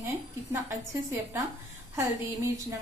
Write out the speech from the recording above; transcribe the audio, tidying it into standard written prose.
हैं कितना अच्छे से अपना हल्दी, मिर्च, नमक।